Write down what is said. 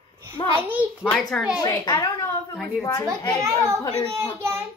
Mom, I need My turn to shake. Wait, I don't know if it was rotten egg or buttered popcorn. But can I open it again?